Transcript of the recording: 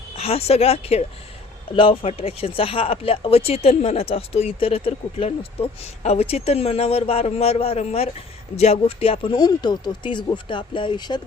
हा सगळा खेळ लॉ ऑफ अट्रॅक्शनचा हा आपल्या अवचेतन मनाचा असतो, इतरत्र कुठला नसतो. अवचेतन मनावर वारंवार वारंवार ज्या गोष्टी आपण उमटवतो तीच गोष्ट आपल्या आयुष्यात.